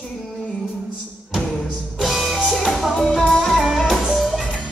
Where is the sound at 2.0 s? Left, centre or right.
Centre.